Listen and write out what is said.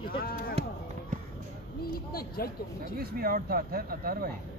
नहीं इतना जल्द तो सर्विस भी आउट था अतहर भाई।